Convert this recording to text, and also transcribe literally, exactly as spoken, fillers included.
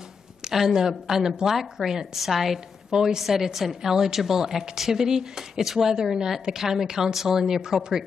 On the, on the block grant side, I've always said it's an eligible activity. It's whether or not the Common Council and the appropriate